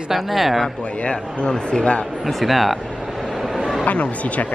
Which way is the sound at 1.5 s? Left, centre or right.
Left.